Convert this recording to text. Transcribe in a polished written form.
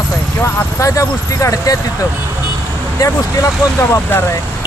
आहे किंवा आत्ता ज्या गोष्टी घडत्या तिथं त्या गोष्टीला कोण जबाबदार आहे?